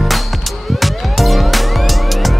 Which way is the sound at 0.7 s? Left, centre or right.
Centre.